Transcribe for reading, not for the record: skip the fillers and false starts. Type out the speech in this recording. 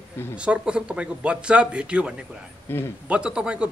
सर्वप्रथम तपाईँको बच्चा भेटियो भन्ने कुरा आयो। बच्चा तपाईँको।